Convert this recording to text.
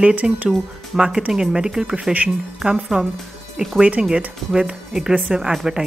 Relating to marketing and medical profession come from equating it with aggressive advertising.